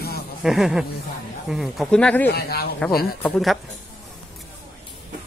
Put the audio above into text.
ขอบคุณมากครับพี่ครับผมขอบคุณครับ